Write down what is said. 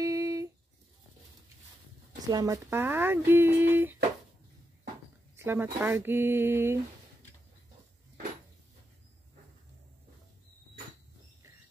Selamat pagi. Selamat pagi.